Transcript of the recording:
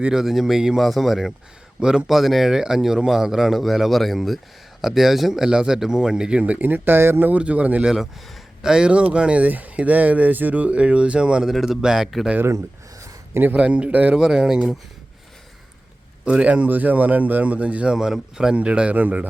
25 May മാസം വരെയാണ്. വെറും 17,500 മാത്രമാണ് വില പറയുന്നത്. അത്യാവശ്യം എല്ലാ സെറ്റപ്പും വണ്ടിക്കുണ്ട്. ഇനി ടയറിനെ കുറിച്ച് പറഞ്ഞില്ലല്ലോ. ടയർ നോക്കുകയാണെങ്കിൽ ഇത് ഏകദേശം ഒരു 70 ശതമാനത്തിന്റെ അടുത്ത് ബാക്ക് ടയറുണ്ട്. ഇനി ഫ്രണ്ട് ടയർ പറയുകയാണെങ്കിലും ഒരു 80%, 80-85% ഫ്രണ്ട് ടയർ ഉണ്ട് കേട്ടോ.